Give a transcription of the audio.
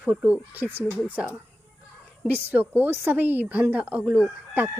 Photo खिच्नुहुन्छ। विश्वको सबैभन्दा अग्लो टाकुटुङ।